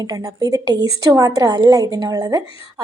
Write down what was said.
അപ്പോൾ ഇത് ടേസ്റ്റ് മാത്രമല്ല ഇതിനുള്ളത്.